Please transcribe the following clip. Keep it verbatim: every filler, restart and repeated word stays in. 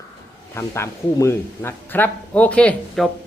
ทำตามคู่มือนะครับ โอเค จบ